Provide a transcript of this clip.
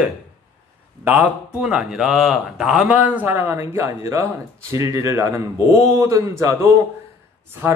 나뿐 아니라, 나만 사랑하는 게 아니라 진리를 아는 모든 자도